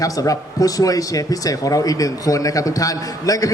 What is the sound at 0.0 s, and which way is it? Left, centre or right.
A man's voice, left.